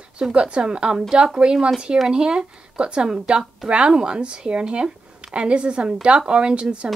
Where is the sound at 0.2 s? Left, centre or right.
Right.